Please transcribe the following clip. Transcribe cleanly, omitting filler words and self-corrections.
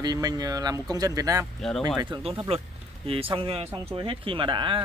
Vì mình là một công dân Việt Nam, mình phải thượng tôn pháp luật. Thì xong xuôi hết khi mà đã.